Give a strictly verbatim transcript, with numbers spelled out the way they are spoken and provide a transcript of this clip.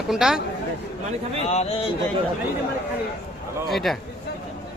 কোনটা? এটা।